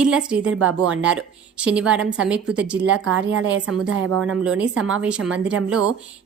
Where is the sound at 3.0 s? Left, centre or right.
Right.